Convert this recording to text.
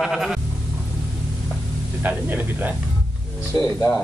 Ci sta gli MP3? Sì, dai.